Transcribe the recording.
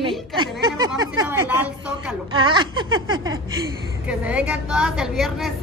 Sí, que se vengan, nos vamos a ir a bailar al Zócalo. Que se vengan todas el viernes.